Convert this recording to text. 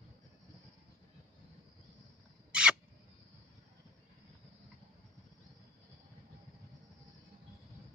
(no speech)